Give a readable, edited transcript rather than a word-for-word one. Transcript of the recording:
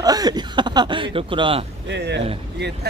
그렇구나. 예. 이게.